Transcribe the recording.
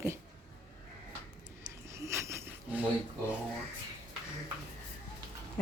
My God.